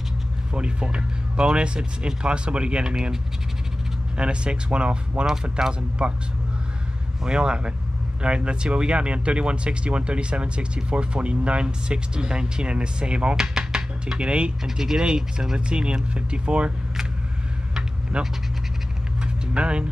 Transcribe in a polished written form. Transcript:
44. Bonus, it's impossible to get it, man. And a 6, one off. One off $1,000. We don't have it. All right, let's see what we got, man. 31, 61, 37, 64, 49, 60, 19, and a save on. Ticket 8 and ticket 8. So let's see, man. 54. No. 59.